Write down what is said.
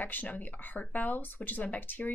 Infection of the heart valves, which is when bacteria